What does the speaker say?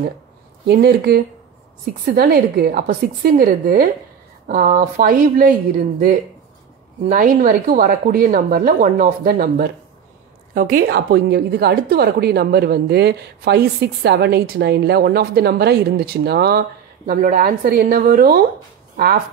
என்ன இருக்குது? 6 தானே இருக்குது. அப்போ 6ங்கிறது 5ல இருந்து 9 வரைக்கும் வரக்கூடிய நம்பரில் one of the number. Okay, அப்போ இங்கே இதுக்கு அடுத்து வரக்கூடிய நம்பர் வந்து 5 6 7 8 9ல் one of the நம்பராக இருந்துச்சுன்னா நம்மளோட ஆன்சர் என்ன வரும்?